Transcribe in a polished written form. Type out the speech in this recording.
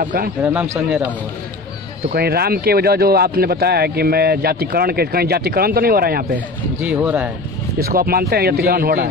आपका? मेरा नाम संजय राम हुआ। तो कहीं राम के वजह जो आपने बताया है कि मैं जातिकरण के, कहीं जातिकरण तो नहीं हो रहा है यहाँ पे? जी हो रहा है। इसको आप मानते हैं जातिकरण हो रहा है?